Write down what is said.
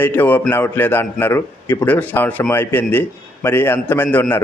Open అవ్వట్లేదు అంటున్నారు. ఇప్పుడు సంవత్సరం అయిపోయింది. మరి ఎంతమంది ఉన్నారు?